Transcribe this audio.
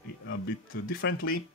a bit differently.